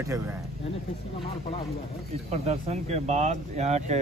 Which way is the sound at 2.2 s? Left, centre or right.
Right.